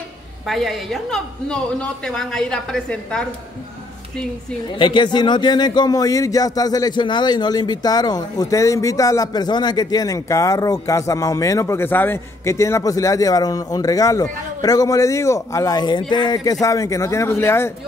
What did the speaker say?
Vaya, ellos no te van a ir a presentar sin. Es que si no tienen cómo ir, ya está seleccionada y no le invitaron. Usted invita a las personas que tienen carro, casa más o menos, porque saben que tienen la posibilidad de llevar un regalo. Pero como le digo, a la gente que saben que no tiene posibilidades.